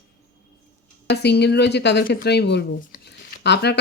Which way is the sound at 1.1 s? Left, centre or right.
Left.